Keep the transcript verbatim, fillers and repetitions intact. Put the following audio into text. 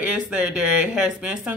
Is there, there has been some